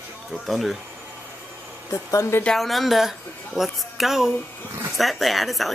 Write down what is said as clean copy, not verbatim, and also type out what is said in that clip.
Go Thunder. The Thunder Down Under. Let's go. Is that the ad? Is that like